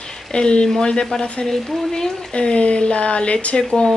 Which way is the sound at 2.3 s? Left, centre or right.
Left.